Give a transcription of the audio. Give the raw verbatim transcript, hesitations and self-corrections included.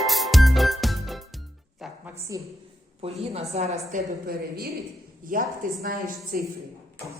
Так, Максим, Поліна зараз тебе перевірить, як ти знаєш цифри.